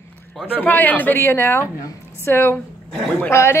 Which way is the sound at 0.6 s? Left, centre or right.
Left.